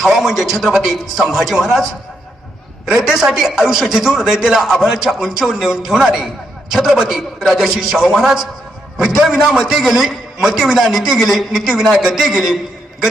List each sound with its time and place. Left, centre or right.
0.0 s a man's voice: centre
2.8 s a man's voice: centre